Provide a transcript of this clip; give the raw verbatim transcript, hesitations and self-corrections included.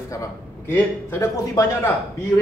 Sekarang. Okey, saya dah kongsi banyak dah. Be.